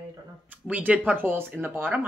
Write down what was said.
We did put holes in the bottom.